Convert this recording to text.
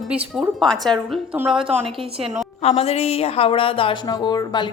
চব্বিশপুর পাঁচারুল, তোমরা হয়তো অনেকেই চেনো। আমাদের এই হাওড়া, দাসনগর, বালি।